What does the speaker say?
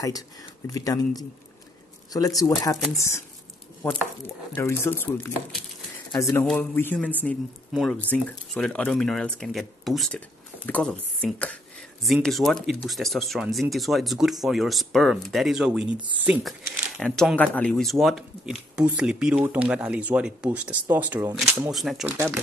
With vitamin D. So let's see what happens, what the results will be. As in a whole, we humans need more of zinc so that other minerals can get boosted because of zinc. Zinc is what? It boosts testosterone. Zinc is what? It's good for your sperm. That is why we need zinc. And Tongkat Ali is what? It boosts libido. Tongkat Ali is what? It boosts testosterone. It's the most natural tablet.